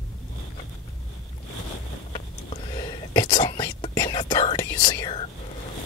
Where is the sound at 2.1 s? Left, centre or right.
Left.